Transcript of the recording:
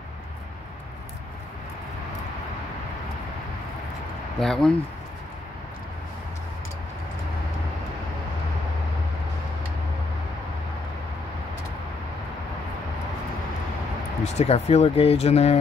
That one. We stick our feeler gauge in there.